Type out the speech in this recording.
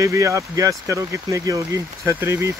भी आप गैस करो कितने की होगी छतरी भी।